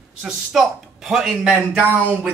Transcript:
So stop putting men down with